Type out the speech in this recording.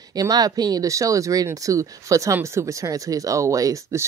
In my opinion, the show is written for Thomas to return to his old ways.